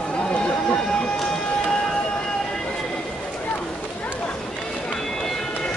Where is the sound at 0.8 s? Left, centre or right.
Centre.